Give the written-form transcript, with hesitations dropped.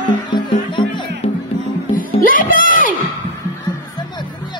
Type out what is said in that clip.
Lepeng!